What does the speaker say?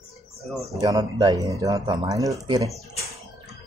Cho nó đẩy cho nó thoải mái nước tiết đi.